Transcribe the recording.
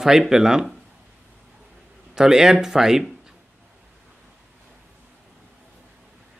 5 পেলাম, তাহলে অ্যাড 5।